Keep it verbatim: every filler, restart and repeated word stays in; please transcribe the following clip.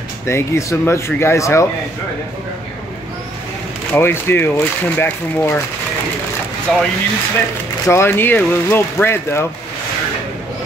Thank you so much for you guys' help. Yeah, enjoy it. Always do. Always come back for more. Is that all you needed today? That's all I needed was a little bread, though.